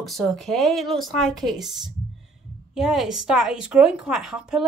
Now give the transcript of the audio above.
Looks okay. It looks like it's, yeah, it's growing quite happily.